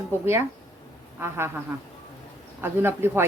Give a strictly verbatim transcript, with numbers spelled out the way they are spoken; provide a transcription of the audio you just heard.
बघूया. हा हा हा हा अजून आपली.